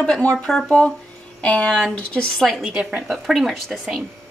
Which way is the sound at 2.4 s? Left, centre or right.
Centre.